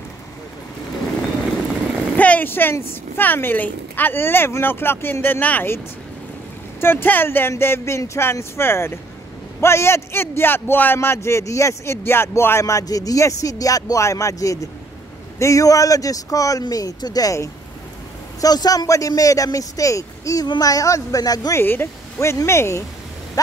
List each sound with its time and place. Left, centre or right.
2.1 s a woman's voice: left
6.8 s a man's voice: left
20.4 s speech: left
21.5 s a man's voice: left